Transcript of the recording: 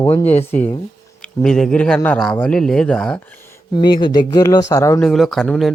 Phone చేసి మీ దగ్గరికన్నా రావాలి, లేదా మీకు దగ్గరలో సరౌండింగ్లో కన్వీనియంట్.